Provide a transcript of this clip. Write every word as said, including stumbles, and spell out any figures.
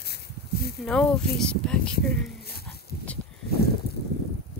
Know if he's back here or not.